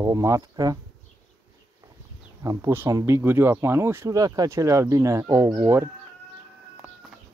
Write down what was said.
O matcă. Am pus un bigudiu acum, nu știu dacă acele albine o vor.